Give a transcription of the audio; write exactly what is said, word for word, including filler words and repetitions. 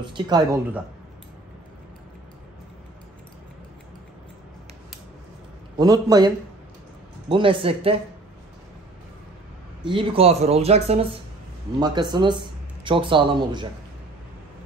Ki kayboldu da. Unutmayın, bu meslekte iyi bir kuaför olacaksanız makasınız çok sağlam olacak.